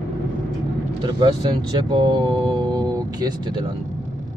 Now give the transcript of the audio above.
Trebuia să încep o chestie de la.